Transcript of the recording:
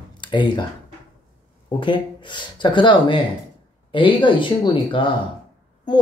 A가. 오케이? 자, 그 다음에 A가 이 친구니까 뭐.